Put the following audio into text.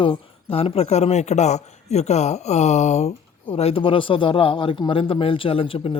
దాని ప్రకారమే ఇక్కడ ఈ యొక్క రైతు భరోసా ద్వారా వారికి మరింత మేలు చేయాలని చెప్పి.